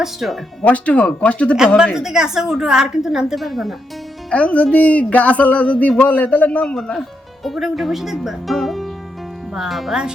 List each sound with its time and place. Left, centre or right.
0.0 s a woman's voice: centre
0.6 s speech: left
1.9 s a woman's voice: centre
4.3 s speech: left
7.4 s speech: centre